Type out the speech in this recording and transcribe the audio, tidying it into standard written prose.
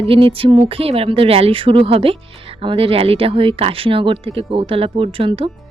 লাগিয়ে নিচ্ছি মুখে। এবার আমাদের র্যালি শুরু হবে। আমাদের র্যালিটা হয় কাশীনগর থেকে কৌতলা পর্যন্ত।